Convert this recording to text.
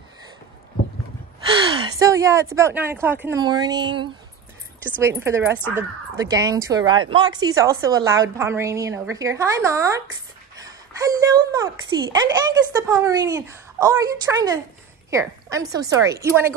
So yeah, it's about 9 o'clock in the morning. Just waiting for the rest of the gang to arrive. Moxie's also a loud Pomeranian over here. Hi, Mox. Hello, Moxie. And Angus the Pomeranian. Oh, are you trying to... Here, I'm so sorry. You want to go?